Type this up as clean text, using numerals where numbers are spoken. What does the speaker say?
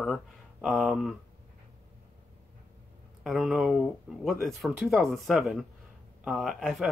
I don't know what it's from 2007.